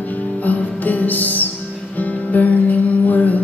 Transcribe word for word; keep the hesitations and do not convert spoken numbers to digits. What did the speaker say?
Of this burning world.